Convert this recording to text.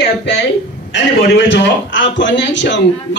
Ɛnibɔdi we tɔk? A kɔnɛkshɔn.